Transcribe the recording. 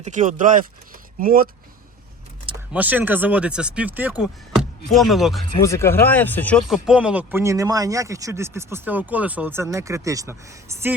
Такий от drive mode. Машинка заводиться з півтику. Помилок, музика грає, все чітко, помилок по ній немає ніяких, чуть десь підспустило колесо, але це не критично. Стій.